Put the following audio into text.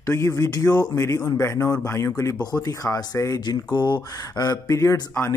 तो ये वीडियो मेरी उन बहनों और भाइयों के लिए बहुत ही ख़ास है जिनको पीरियड्स आने।